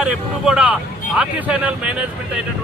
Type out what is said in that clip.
ఎప్పుడు కూడా ఆర్టిసైనల్ మేనేజ్మెంట్ అయినటువంటి.